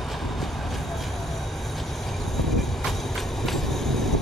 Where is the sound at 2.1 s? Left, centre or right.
Centre.